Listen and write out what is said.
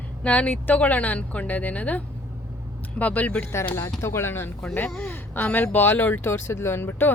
ನಾನು ಇದು ತೊಗೊಳ್ಳೋಣ ಅಂದ್ಕೊಂಡೆ, ಅದೇನದು ಬಬಲ್ ಬಿಡ್ತಾರಲ್ಲ ಅದು ತೊಗೊಳ್ಳೋಣ ಅಂದ್ಕೊಂಡೆ. ಆಮೇಲೆ ಬಾಲ್ ಅವಳು ತೋರಿಸಿದ್ಲು ಅಂದ್ಬಿಟ್ಟು.